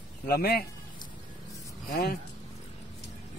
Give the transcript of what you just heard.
Lami. Ha?